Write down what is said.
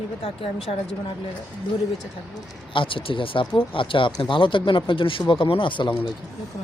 নিবে তাকে আমি সারা জীবন আগলে ধরে বেঁচে থাকবো। আচ্ছা ঠিক আছে আপু, আচ্ছা আপনি ভালো থাকবেন, আপনার জন্য শুভকামনা। আসসালামু আলাইকুম। ওয়ালাইকুম।